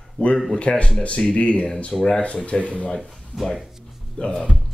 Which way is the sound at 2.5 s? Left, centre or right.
Left.